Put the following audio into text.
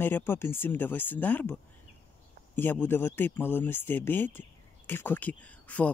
Merė Popins imdavosi darbo, ją būdavo taip malonu stebėti, kaip kokį.